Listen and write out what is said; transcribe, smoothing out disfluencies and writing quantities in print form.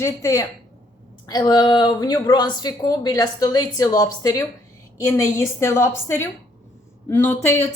Жити в Нью-Брансвіку біля столиці лобстерів і не їсти лобстерів. Ну, та й.